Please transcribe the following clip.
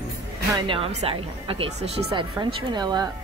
I know, I'm sorry. Okay, so she said French vanilla.